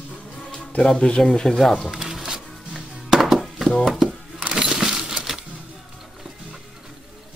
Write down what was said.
Teraz bierzemy się za to. To.